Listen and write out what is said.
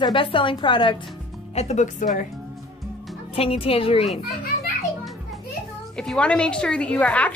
Our best-selling product at the bookstore, Tangy Tangerine. If you want to make sure that you are